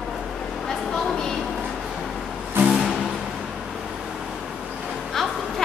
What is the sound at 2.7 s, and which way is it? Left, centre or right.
Music, centre.